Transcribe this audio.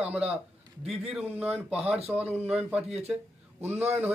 আমরা দিদির উন্নয়ন পাহাড় সমান উন্নয়ন পাঠিয়েছে, উন্নয়ন।